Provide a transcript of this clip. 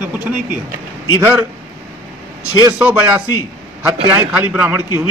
कुछ नहीं किया। इधर 682 हत्याएं खाली ब्राह्मण की हुई।